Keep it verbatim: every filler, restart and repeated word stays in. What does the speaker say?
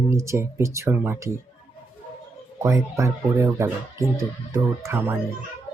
নিচে পিচ্ছিল মাটি। কয়েকবার পড়েও গেল, কিন্তু দৌড় থামায়নি।